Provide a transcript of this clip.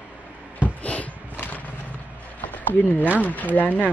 Yun lang. Wala na.